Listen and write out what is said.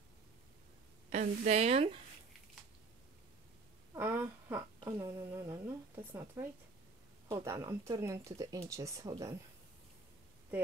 And then, oh no, no, no, no, no, that's not right. Hold on, I'm turning to the inches. Hold on.